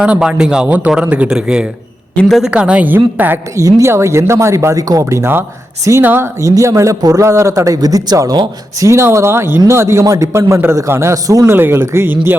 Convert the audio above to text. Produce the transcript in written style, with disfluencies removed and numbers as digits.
பாண்டிங்காகவும் தொடர்ந்துகிட்டு இருக்கு. இந்த இதுக்கான இம்பேக்ட் இந்தியாவை எந்த மாதிரி பாதிக்கும் அப்படின்னா, சீனா இந்தியா மேலே பொருளாதார தடை விதிச்சாலும் சீனாவை தான் இன்னும் அதிகமாக டிபெண்ட் பண்ணுறதுக்கான சூழ்நிலைகளுக்கு இந்தியா.